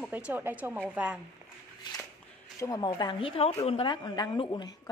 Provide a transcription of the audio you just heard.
Một cây trâu đây, trâu màu vàng. Trâu màu vàng hít hốt luôn các bác, còn đang nụ này.